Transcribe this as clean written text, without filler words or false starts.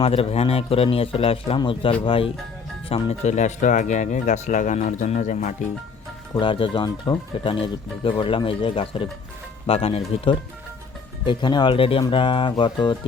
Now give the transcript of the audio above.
আমাদের ভ্যানে করে নিয়ে চলে আসলাম। উজ্জ্বল ভাই সামনে চলে আসলো আগে আগে গাছ লাগানোর জন্য যে মাটি খোঁড়ার যে যন্ত্র সেটা নিয়ে ঢুকে পড়লাম এই যে গাছের বাগানের ভিতর। এখানে অলরেডি আমরা গত